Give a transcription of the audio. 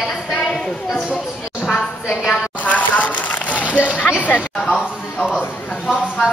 Tennisbällen. Das funktioniert Schwanzen sehr gerne Tag haben. Da bauen sie sich auch aus den Kartons was.